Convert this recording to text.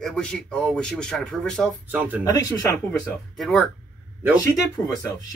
Was she? Oh, was she was trying to prove herself? Something. I think she was trying to prove herself. Didn't work. Nope. She did prove herself.